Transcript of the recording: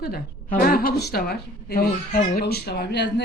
Bu kadar. Havuç. Ha, havuç da var. Evet. Havuç. Havuç da var. Biraz.